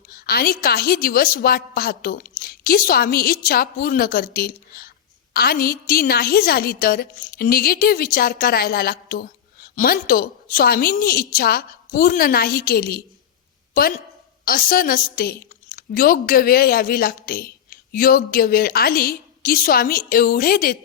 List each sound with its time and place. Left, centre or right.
0.1 s a woman's voice: left